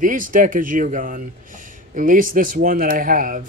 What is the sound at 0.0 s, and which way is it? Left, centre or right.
Speech, right.